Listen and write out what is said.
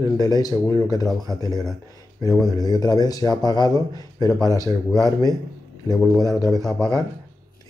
El delay según lo que trabaja Telegram. Pero bueno, le doy otra vez, se ha apagado, pero para asegurarme le vuelvo a dar otra vez a apagar.